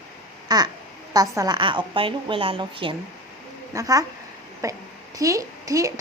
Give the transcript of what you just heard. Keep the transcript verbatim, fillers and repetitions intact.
อะตัดสระอาออกไปลูกเวลาเราเขียน นะคะ ทิทิ